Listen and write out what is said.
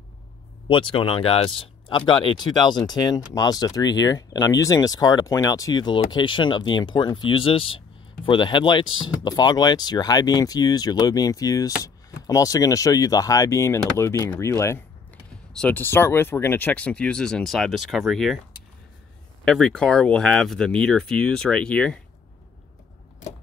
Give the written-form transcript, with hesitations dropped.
What's going on, guys? I've got a 2010 Mazda 3 here, and I'm using this car to point out to you the location of the important fuses for the headlights, the fog lights, your high beam fuse, your low beam fuse. I'm also going to show you the high beam and the low beam relay. So to start with, we're going to check some fuses inside this cover here. Every car will have the meter fuse right here.